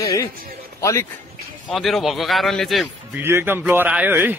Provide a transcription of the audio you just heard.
है। अलिक अँधेरो भएको कारणले चाहिँ भिडियो एकदम ब्लर आयो है।